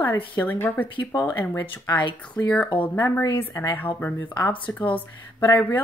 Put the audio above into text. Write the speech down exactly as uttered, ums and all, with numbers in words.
A lot of healing work with people in which I clear old memories and I help remove obstacles, but I realize